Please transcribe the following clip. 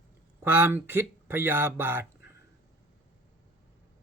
ความคิดพยาบาท